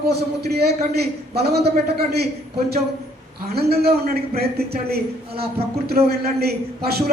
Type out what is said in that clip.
కోసం ఒత్తిడి చేయకండి, బలవంత పెట్టకండి, కొంచెం ఆనందంగా ఉండడానికి ప్రయత్నించండి. అలా ప్రకృతిలో వెళ్ళండి. పశువుల.